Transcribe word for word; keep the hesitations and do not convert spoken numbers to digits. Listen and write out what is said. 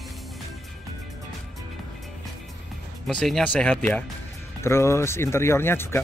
Mesinnya sehat ya. Terus interiornya juga.